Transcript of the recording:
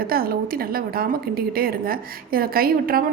எடுத்து அதில் ஊற்றி நல்லா விடாமல் கிண்டிக்கிட்டே இருங்க. இதில் கை விட்டுறாமல்.